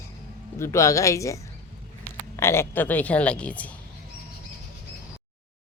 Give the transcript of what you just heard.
দুটো আগা এই যে, আর একটা তো এখানে লাগিয়েছি।